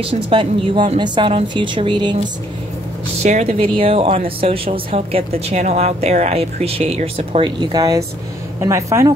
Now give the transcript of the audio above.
Button. You won't miss out on future readings. Share the video on the socials. Help get the channel out there. I appreciate your support, you guys. And my final